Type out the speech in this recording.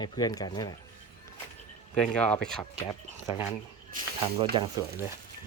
ให้เพื่อนกันนี่แหละ เพื่อนก็เอาไปขับแก๊ปซะงั้นทำรถอย่างสวยเลย